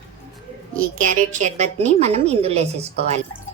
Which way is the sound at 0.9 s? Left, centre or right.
Right.